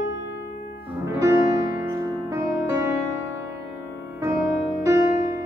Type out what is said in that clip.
(no speech)